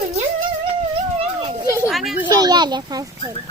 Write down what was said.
शेळी आल्या खास खायला.